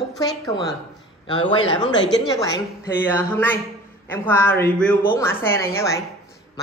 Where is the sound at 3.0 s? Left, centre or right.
Centre.